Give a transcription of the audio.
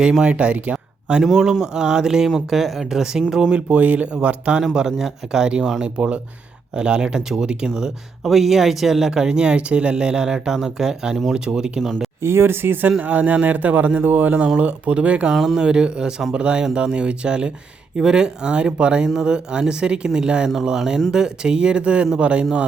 ഗെയിമായിട്ടായിരിക്കാം. അനുമോളും ആദിലയും ഒക്കെ ഡ്രസ്സിംഗ് റൂമിൽ പോയി വർത്താനം പറഞ്ഞ കാര്യമാണ് ഇപ്പോൾ ലാലേട്ടൻ ചോദിക്കുന്നത്. അപ്പോൾ ഈ ആഴ്ചയല്ല കഴിഞ്ഞ ആഴ്ചയിലല്ലേ ലാലേട്ടാന്നൊക്കെ അനുമോൾ ചോദിക്കുന്നുണ്ട്. ഈ ഒരു സീസൺ ഞാൻ നേരത്തെ പറഞ്ഞതുപോലെ നമ്മൾ പൊതുവേ കാണുന്ന ഒരു സമ്പ്രദായം എന്താണെന്ന് ചോദിച്ചാൽ ഇവർ ആരും പറയുന്നത് അനുസരിക്കുന്നില്ല എന്നുള്ളതാണ്. എന്ത് ചെയ്യരുത് എന്ന് പറയുന്നു.